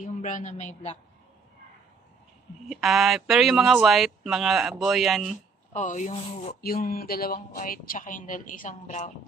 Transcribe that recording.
Yung brown na may black. Ah, pero yung mga white, mga boyan. Oh, yung dalawang white tsaka yung isang brown.